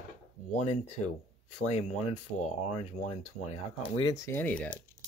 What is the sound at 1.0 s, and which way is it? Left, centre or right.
Speech, left.